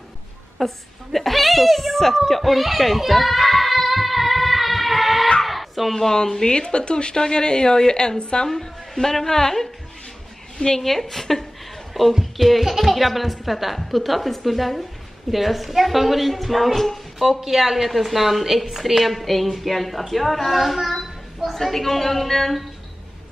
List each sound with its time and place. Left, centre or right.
0.6 s speech: centre
2.4 s a sound: centre
5.9 s a woman's voice: centre
6.5 s speech: left
8.5 s a woman's voice: centre
10.8 s a woman's voice: centre
11.9 s a woman's voice: centre
19.0 s a woman's voice: centre
20.9 s a sound: centre